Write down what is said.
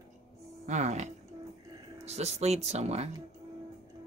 Alright. So this leads somewhere.